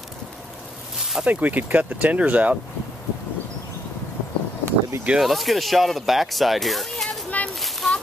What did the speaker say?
I think we could cut the tenders out. It'd be good. Let's get a shot of the backside here. All we have is my.